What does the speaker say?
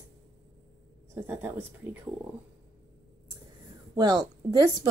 So I thought that was pretty cool. Well, this